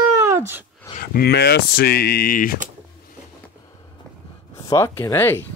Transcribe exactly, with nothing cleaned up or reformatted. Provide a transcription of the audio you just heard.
Messy. Fucking A.